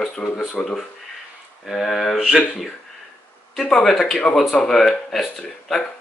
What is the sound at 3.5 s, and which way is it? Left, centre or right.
Speech, centre.